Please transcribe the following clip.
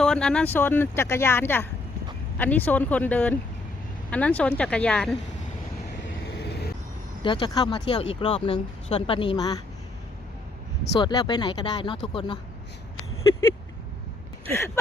นอันนั้นโซนจักรยานจ้ะ อันนี้โซนคนเดิน อันนั้นโซนจักรยาน เดี๋ยวจะเข้ามาเที่ยวอีกรอบหนึ่งชวนปานีมา โสดแล้วไปไหนก็ได้เนาะทุกคนเนาะ